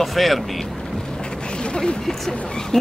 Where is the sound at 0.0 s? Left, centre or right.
Centre.